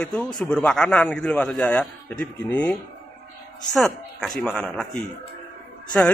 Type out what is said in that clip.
Itu sumber makanan gitu loh maksudnya ya. Jadi begini, set, kasih makanan lagi. Sehari.